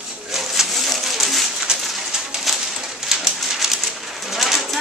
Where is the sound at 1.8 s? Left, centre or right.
Centre.